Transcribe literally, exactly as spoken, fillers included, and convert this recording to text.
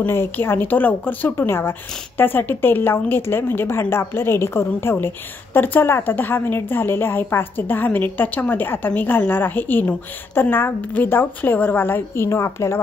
नये की आणि तो लवकर सुटून यावा, त्यासाठी तेल लावून घेतलं आहे, म्हणजे भांडं आपलं रेडी करून ठेवले. तर चला आता दहा मिनिट झालेले आहे, पाच ते दहा मिनिट. त्याच्यामध्ये आता मी घालणार आहे इनो. तर ना विदाऊट फ्लेवरवाला इनो आपल्याला.